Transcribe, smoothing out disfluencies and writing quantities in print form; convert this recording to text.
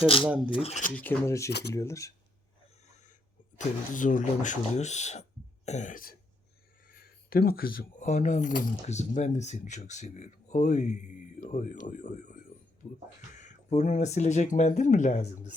Lan deyip bir kenara çekiliyorlar. Tabii zorlamış oluyoruz. Evet. Değil mi kızım? Anam benim kızım. Ben de seni çok seviyorum. Oy oy oy oy oy. Burnuna silecek mendil mi lazımdı?